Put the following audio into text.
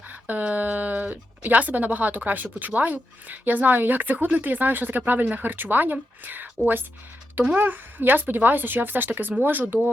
Я себе набагато краще почуваю. Я знаю, як це худнути, я знаю, що таке правильне харчування. Ось. Тому я сподіваюся, що я все ж таки зможу до.